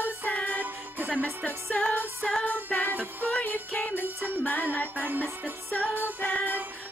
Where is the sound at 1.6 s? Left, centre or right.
Centre.